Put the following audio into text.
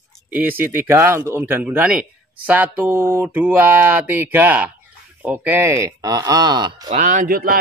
Isi 3 untuk Om dan Bunda nih. 1, 2, 3. Oke, lanjut lagi.